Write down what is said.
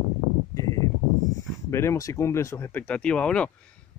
Veremos si cumplen sus expectativas o no.